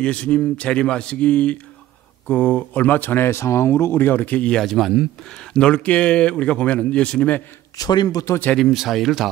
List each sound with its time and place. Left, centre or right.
0.0 s a man's voice: centre
4.5 s speech: centre
5.5 s speech: centre
7.7 s a man's voice: left
8.5 s speech: centre